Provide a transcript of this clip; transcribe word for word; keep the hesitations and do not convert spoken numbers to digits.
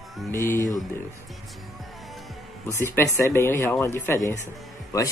Meu Deus. Vocês percebem aí já uma diferença. Eu acho.